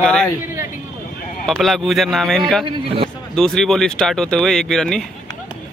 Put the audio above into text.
पपला गुजर नाम है इनका। दूसरी बॉल स्टार्ट होते हुए एक भी रन।